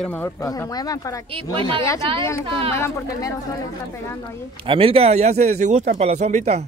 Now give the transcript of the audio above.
Que se muevan para que Y pues la verdad díganles que se muevan porque el mero sol le está pegando allí. Amilcar, ya se gustan para la sombrita.